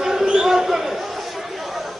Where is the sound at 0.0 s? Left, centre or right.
Centre.